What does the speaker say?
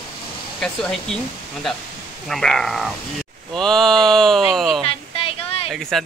Kasut hiking, mantap. Wow. Lagi santai kawan. Lagi santai.